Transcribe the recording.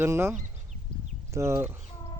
জন্য। তো।